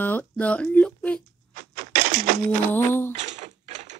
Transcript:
Doon lupit. Wow.